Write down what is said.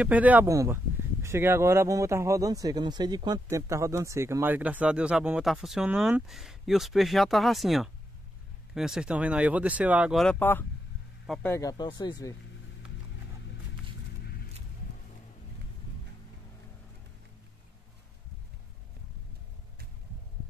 Perder a bomba. Cheguei agora, a bomba tá rodando seca. Não sei de quanto tempo tá rodando seca, mas graças a Deus a bomba tá funcionando e os peixes já tá assim, ó. Como vocês estão vendo aí, eu vou descer lá agora pra pegar, pra vocês verem.